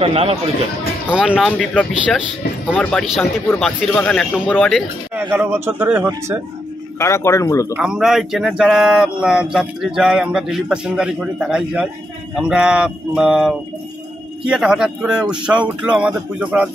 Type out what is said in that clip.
আপনার নাম আর পরিচয়? আমার নাম বিপ্লব বিশ্বাস, আমার বাড়ি শান্তিপুর বাগচির বাগান 1 নম্বর ওয়ার্ডে। 11 বছর ধরেই হচ্ছে। কারা করেন মূলত? আমরা এই ট্রেনের যারা যাত্রী যায়, আমরা ডেলি প্যাসেঞ্জারি করি, তারাই যায়। আমরা কি একটা হঠাৎ করে উৎসাহ উঠলো আমাদের পুজো করার।